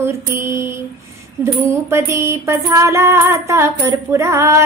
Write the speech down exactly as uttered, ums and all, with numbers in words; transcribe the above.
मूर्ती. धूप दीप झाला आता कर्पुरा.